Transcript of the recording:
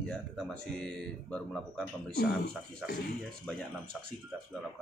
Ya, kita masih baru melakukan pemeriksaan saksi-saksi ya, sebanyak 6 saksi kita sudah lakukan.